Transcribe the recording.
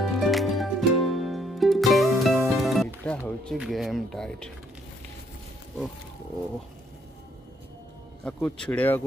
ଏଇଟା ହେଉଛି ଗେମ୍ଟା ଏଇଠି। ଓହୋ, ତାକୁ ଛିଡ଼େଇବାକୁ।